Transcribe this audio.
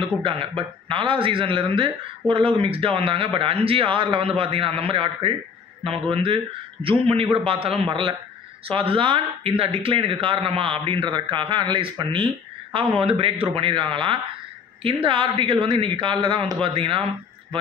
கூப்பிட்டாங்க. பட் நாலாவது சீசன்லேருந்து ஓரளவுக்கு மிக்ஸ்டாக வந்தாங்க. பட் 5, 6 வந்து பார்த்தீங்கன்னா அந்த மாதிரி ஆட்கள் நமக்கு வந்து ஜூம் பண்ணி கூட பார்த்தாலும் வரல. ஸோ அதுதான் இந்த டிக்ளைனுக்கு காரணமா அப்படின்றதற்காக அனலைஸ் பண்ணி அவங்க வந்து பிரேக் த்ரூ பண்ணியிருக்காங்களாம். இந்த ஆர்டிக்கல் வந்து இன்றைக்கி காலைல தான் வந்து பார்த்தீங்கன்னா.